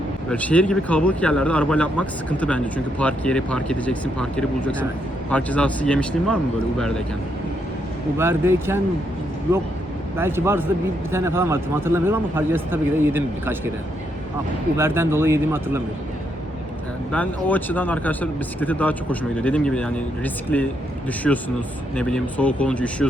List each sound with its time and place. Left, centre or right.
0.3 s speech: centre
8.2 s speech: centre
10.2 s speech: centre
14.8 s speech: centre
17.1 s speech: centre